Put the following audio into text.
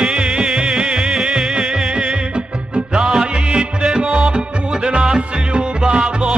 Da idemo kud nas ljubav.